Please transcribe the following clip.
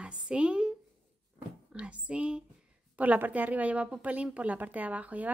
Así, así. Por la parte de arriba lleva popelín, por la parte de abajo lleva